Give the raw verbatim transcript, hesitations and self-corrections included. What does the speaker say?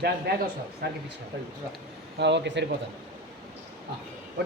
Bag bag వస్తారు సార్కి ఇప్పించిన. ఓకే, సరిపోతుంది.